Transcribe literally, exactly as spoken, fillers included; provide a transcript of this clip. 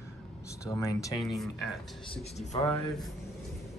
Still maintaining at sixty-five.